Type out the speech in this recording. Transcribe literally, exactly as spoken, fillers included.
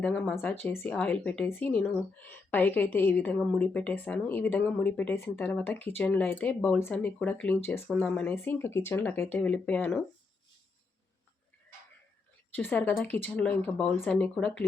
విధంగా మసాజ్ చేసి ఆయిల్ పెట్టేసి నేను పైకైతే ఈ విధంగా ముడి పెట్టేశాను. ఈ విధంగా ముడి పెట్టేసిన తర్వాత కిచెన్లో అయితే బౌల్స్ అన్నీ కూడా క్లీన్ చేసుకుందాం అనేసి ఇంకా కిచెన్లోకి అయితే వెళ్ళిపోయాను. చూసారు కదా, కిచెన్లో ఇంకా బౌల్స్ అన్నీ కూడా క్లీన్.